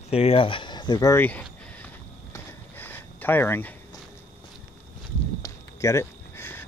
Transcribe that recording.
They're very tiring. Get it?